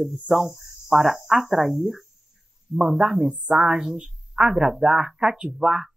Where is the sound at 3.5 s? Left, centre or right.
Centre.